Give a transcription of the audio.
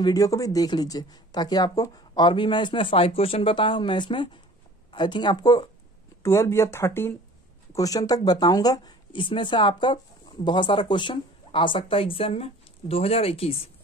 Video को भी देख लीजिए ताकि आपको और भी, मैं इसमें 5 क्वेश्चन बताया हूँ, मैं इसमें I think आपको 12 या 13 क्वेश्चन तक बताऊंगा। इसमें से आपका बहुत सारा क्वेश्चन आ सकता है एग्जाम में 2021।